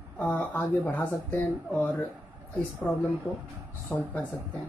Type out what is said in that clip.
आगे बढ़ा सकते हैं और इस प्रॉब्लम को सॉल्व कर सकते हैं।